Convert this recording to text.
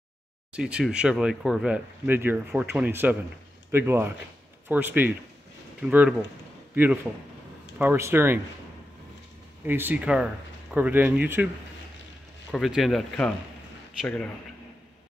C2 Chevrolet Corvette, mid-year, 427, big block, 4-speed, convertible, beautiful, power steering, AC car, Corvette Dan YouTube, CorvetteDan.com. Check it out.